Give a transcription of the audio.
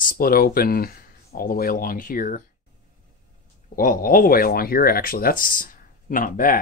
Split open all the way along here. Well, all the way along here, actually. That's not bad.